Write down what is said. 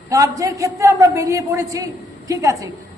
কাজের ক্ষেত্রে আমরা বেরিয়ে পড়েছি, ঠিক আছে।